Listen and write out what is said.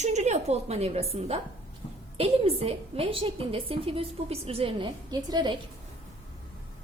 Üçüncü Leopold manevrasında elimizi V şeklinde simfisis pubis üzerine getirerek.